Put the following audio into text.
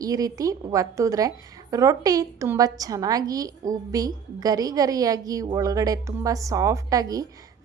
ಈ ರೀತಿ ಒತ್ತಿದ್ರೆ ರೊಟ್ಟಿ ತುಂಬ ಚೆನ್ನಾಗಿ ಉಬ್ಬಿ ಗರಿ ಗರಿಯಾಗಿ ಒಳಗಡೆ ತುಂಬ ಸಾಫ್ಟಾಗಿ.